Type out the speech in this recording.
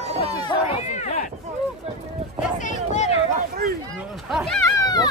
This ain't litter.